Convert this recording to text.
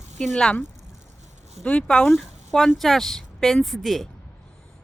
কিনলাম 2 pound 50 pens দিয়ে।